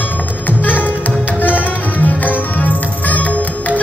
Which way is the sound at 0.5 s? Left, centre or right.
Left.